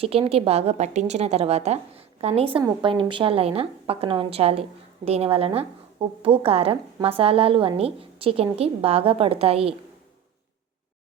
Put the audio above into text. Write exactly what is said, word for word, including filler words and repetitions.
చికెన్కి బాగా పట్టించిన తర్వాత కనీసం ముప్పై నిమిషాలైనా పక్కన ఉంచాలి. దీని వలన ఉప్పు, కారం, మసాలాలు అన్నీ చికెన్కి బాగా పడతాయి.